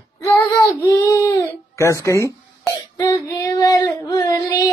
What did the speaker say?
दादा की। कैसे कही? बोली।